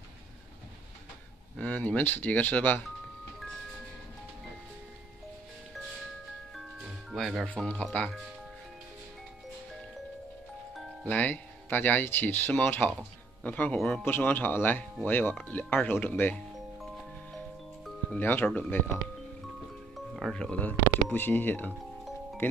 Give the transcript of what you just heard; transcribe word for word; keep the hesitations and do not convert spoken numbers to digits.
嗯，你们吃几个吃吧。外边风好大。来，大家一起吃猫草。那胖虎不吃猫草，来，我有二手准备，两手准备啊。二手的就不新鲜啊。给。